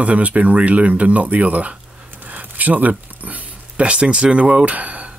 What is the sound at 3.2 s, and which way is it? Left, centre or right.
Speech, right.